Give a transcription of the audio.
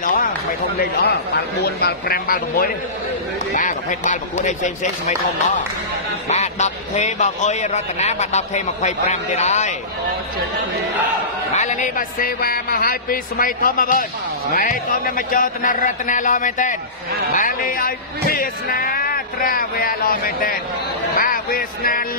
ល្អ ស្មៃធំលេងល្អ បាល់4 បាល់5 បាល់6នេះ បាទ ប្រភេទបាល់ប្រកួតអីផ្សេងផ្សេង ស្មៃធំល្អ។ បាទ 10K បងអុយរតនា បាទ 10K 25ទៀតហើយ។ បាទ ឥឡូវនេះបាទ សេវាមកហើយពីស្មៃធំមកបង ស្មៃធំនឹងមកចូលទៅរតនាល្អមែនតើ។ បាទ នេះឲ្យវាសនាត្រាវែល្អមែនតើ។ បាទ វាសនា។